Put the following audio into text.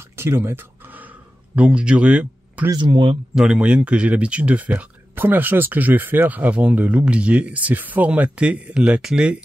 km. Donc je dirais plus ou moins dans les moyennes que j'ai l'habitude de faire. Première chose que je vais faire avant de l'oublier, c'est formater la clé.